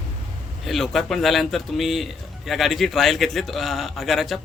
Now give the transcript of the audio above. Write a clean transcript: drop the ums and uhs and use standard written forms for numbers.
हे लोकार्पण झाल्यानंतर तुम्ही या गाडीची ट्रायल घेतलीत आगाराच्या.